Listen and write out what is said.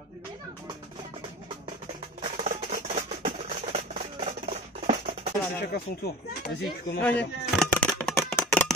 C'est chacun son tour. Vas-y, tu commences. Allez.